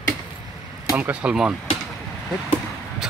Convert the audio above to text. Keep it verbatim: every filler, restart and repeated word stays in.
Amka salmon.